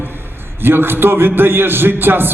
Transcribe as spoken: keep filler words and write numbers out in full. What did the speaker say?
Як хто віддає життя.